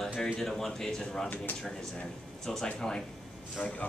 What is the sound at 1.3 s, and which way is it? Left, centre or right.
Speech, left.